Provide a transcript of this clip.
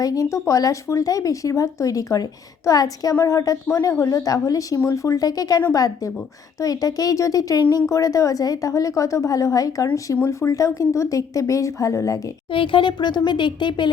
কিন্তু পলাশ ফুলটাই বেশিরভাগ তৈরি করে। তো আজকে আমার হঠাৎ মনে হলো তাহলে শিমুল ফুলটাকে কেন বাদ দেব, তো এটাকেই যদি ট্রেন্ডিং করে দেওয়া যায় তাহলে কত ভালো হয়, কারণ শিমুল ফুলটাও কিন্তু দেখতে বেশ ভালো লাগে। তো এখানে প্রথমে দেখতেই পেলে।